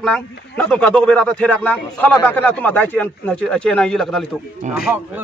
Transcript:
Nang, nangtum kadokave rat therak nang, hala abang ke nangtum adai che-en nangji lake nanglitum.